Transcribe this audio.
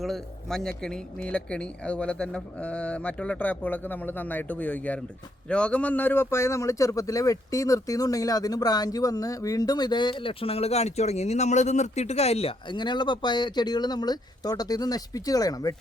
മഞ്ഞക്കെണി, നീലക്കെണി, അതുപോലെ തന്നെ മറ്റുള്ള ട്രാപ്പുകളൊക്കെ നമ്മൾ നന്നായിട്ട് ഉപയോഗിക്കാറുണ്ട്. രോഗം വന്ന ഒരു പപ്പായ നമ്മൾ ചെറുപ്പത്തിലെ വെട്ടി നിർത്തിയെന്നുണ്ടെങ്കിൽ അതിന് ബ്രാഞ്ച് വന്ന് വീണ്ടും ഇതേ ലക്ഷണങ്ങൾ കാണിച്ചു തുടങ്ങി. ഇനി നമ്മളിത് നിർത്തിയിട്ട് കാര്യമില്ല. ഇങ്ങനെയുള്ള പപ്പായ ചെടികൾ നമ്മൾ തോട്ടത്തിൽ നിന്ന് നശിപ്പിച്ച് കളയണം.